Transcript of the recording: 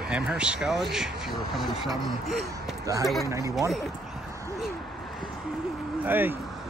Amherst College, if you were coming from the Highway 91. Hey.